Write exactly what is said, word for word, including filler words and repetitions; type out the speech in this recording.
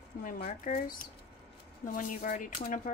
My markers, the one you've already torn apart.